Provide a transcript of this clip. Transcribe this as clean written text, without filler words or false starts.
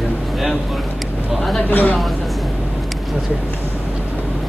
আধা কিলো আমার কাছে। আছে।